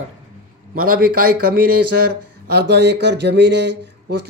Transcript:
मला बी काही कमी नाही सर. अर्धा एकर जमीन आहे. ऊस.